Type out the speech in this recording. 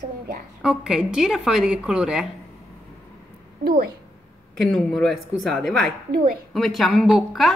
Mi piace. Ok, gira e fa vedere che colore è. 2. Che numero è, scusate, vai. 2. Lo mettiamo in bocca.